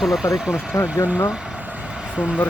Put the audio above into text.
16 তারিখ অনুষ্ঠানের জন্য সুন্দর।